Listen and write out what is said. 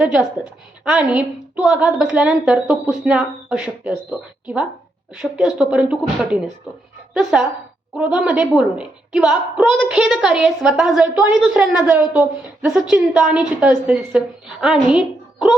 जास्तच. आणि तो आघात बसल्यानंतर तो पुसणं अशक्य असतो किंवा शक्य असतो परंतु खूप कठीण असतो. तसा क्रोधामध्ये बोलू नये किंवा क्रोध खेदकारी आहे, स्वतः जळतो आणि दुसऱ्यांना जळवतो, जसं चिंता आणि चिता असते तसं. आणि क्रोध.